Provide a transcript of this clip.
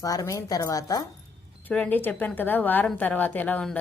వారమైన తర్వాత చూడండి, చెప్పాను కదా వారం తర్వాత ఎలా.